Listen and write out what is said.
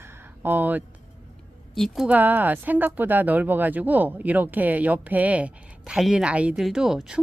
입구가 생각보다 넓어가지고 이렇게 옆에 달린 아이들도.